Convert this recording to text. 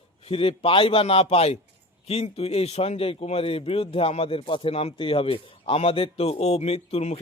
ফিরে পাই বা না পাই, কিন্তু এই সঞ্জয় কুমারের বিরুদ্ধে আমাদের পথে নামতেই হবে। আমাদের তো ও মৃত্যুর মুখে।